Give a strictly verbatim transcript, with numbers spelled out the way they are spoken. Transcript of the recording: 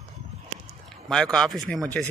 మా యొక్క office name వచ్చేసి.